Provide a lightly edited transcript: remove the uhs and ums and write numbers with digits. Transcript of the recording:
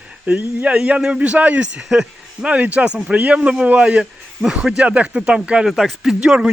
Я не обіжаюсь, навіть часом приємно буває. Ну, хоча дехто там каже так, з піддьоргуванням.